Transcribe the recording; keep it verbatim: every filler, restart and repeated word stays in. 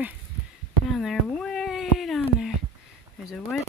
Down there, way down there. There's a white